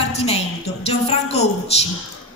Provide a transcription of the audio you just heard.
Dipartimento, Gianfranco Ucci.